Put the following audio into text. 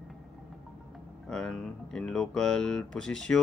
And in local position.